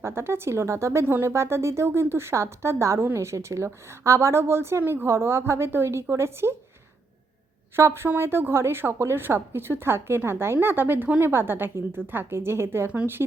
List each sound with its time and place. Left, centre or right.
0.0 s a woman's voice: right
7.8 s a woman's voice: right